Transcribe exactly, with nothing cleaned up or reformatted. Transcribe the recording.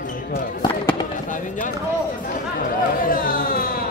Ya saben ya.